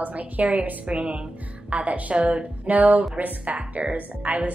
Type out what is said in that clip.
My carrier screening that showed no risk factors. I was